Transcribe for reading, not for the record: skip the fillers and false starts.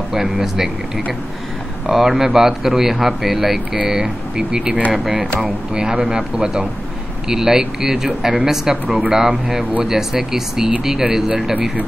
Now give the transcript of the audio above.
आपको MMS देंगे, ठीक है। और मैं बात करूँ यहाँ पे लाइक PPT में मैं आऊँ तो यहाँ पे मैं आपको बताऊँ कि लाइक जो MMS का प्रोग्राम है वो जैसे कि CET का रिज़ल्ट अभी।